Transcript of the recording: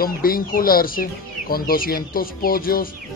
Vincularse con 200 pollos.